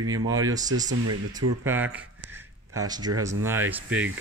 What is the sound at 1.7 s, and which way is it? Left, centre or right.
Speech, centre.